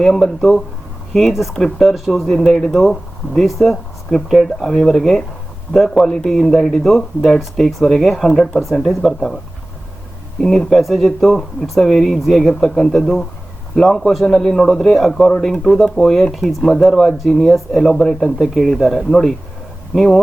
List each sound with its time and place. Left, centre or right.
0.0 s speech: centre
10.4 s speech: centre